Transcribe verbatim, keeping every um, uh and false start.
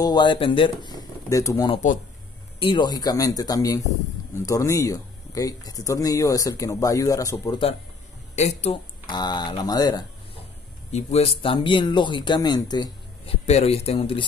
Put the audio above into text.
Va a depender de tu monopod y lógicamente también un tornillo, ¿okay? Este tornillo es el que nos va a ayudar a soportar esto a la madera. Y pues también lógicamente espero y estén utilizando.